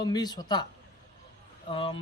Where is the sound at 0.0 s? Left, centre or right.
Centre.